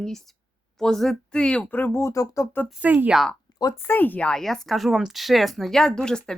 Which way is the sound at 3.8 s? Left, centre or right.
Left.